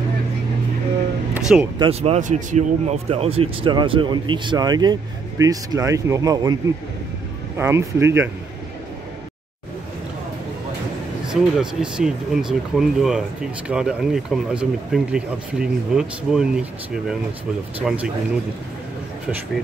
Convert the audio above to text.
So, das war's jetzt hier oben auf der Aussichtsterrasse und ich sage bis gleich nochmal unten am Fliegen. So, das ist sie, unsere Condor. Die ist gerade angekommen, also mit pünktlich abfliegen wird's wohl nichts. Wir werden uns wohl auf 20 Minuten verspäten.